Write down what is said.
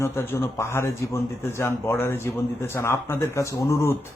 জন্য পাহাড়ে জীবন দিতে যান, বর্ডারে জীবন দিতে চান, আপনাদের কাছে অনুরোধ।